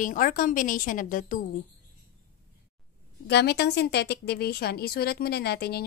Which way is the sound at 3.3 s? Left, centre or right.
Left.